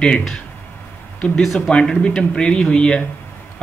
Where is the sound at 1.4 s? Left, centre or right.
Centre.